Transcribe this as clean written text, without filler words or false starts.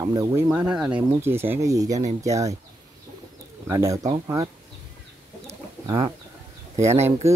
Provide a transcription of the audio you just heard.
Đều quý mến hết, anh em muốn chia sẻ cái gì cho anh em chơi là đều tốt hết. Đó, thì anh em cứ.